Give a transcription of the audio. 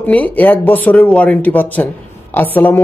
আপনি 1 বছরের ওয়ারেন্টি পাচ্ছেন। আসসালামু।